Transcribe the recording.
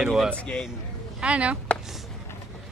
What? Skating. I don't know.